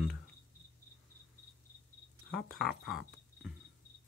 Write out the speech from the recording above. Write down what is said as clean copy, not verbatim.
Hop, hop, hop.